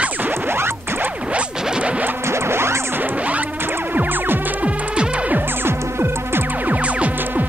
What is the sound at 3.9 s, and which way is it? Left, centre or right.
Music, right.